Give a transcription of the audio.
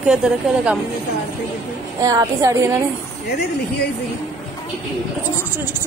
رکھے دا کم۔ ایہہ آپ ہی ساڑی ایہناں نے۔ ایہدے تے لکھی ہوئی سی۔